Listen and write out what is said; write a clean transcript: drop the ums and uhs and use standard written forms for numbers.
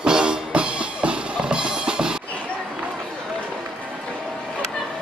(no speech)